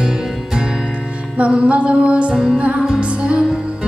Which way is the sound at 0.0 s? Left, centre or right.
Centre.